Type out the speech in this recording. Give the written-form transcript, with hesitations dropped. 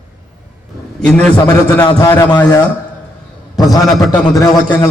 ഇന്ന് സമരത്തിന് ആധാരമായ പ്രധാനപ്പെട്ട മുദ്രാവാക്യങ്ങൾ.